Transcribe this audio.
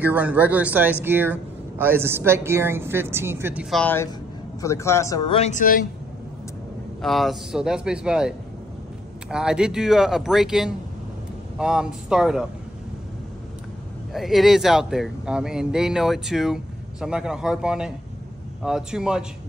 You run regular size gear. Is a spec gearing 1555 for the class that we're running today. So that's basically about it. I did do a break-in startup. It is out there, and they know it too, so I'm not gonna harp on it too much.